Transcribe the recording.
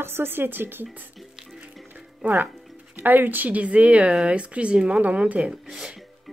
Society Kit. Voilà, à utiliser exclusivement dans mon TN.